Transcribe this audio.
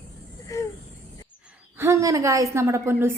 അങ്ങനെ ഗായ്സ്, നമ്മുടെ പൊന്നു.